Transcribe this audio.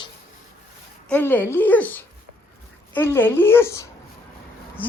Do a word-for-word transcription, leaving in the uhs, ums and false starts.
Elle elli yüz. elli elli yüz.